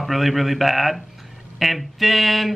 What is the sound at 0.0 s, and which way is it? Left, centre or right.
Speech, centre.